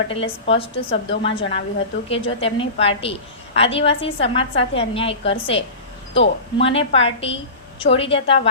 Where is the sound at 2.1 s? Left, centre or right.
Left.